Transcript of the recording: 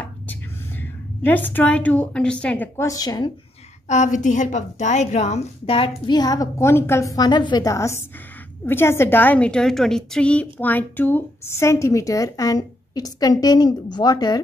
Let's try to understand the question with the help of diagram that we have a conical funnel with us which has a diameter 23.2 centimeter and it's containing water.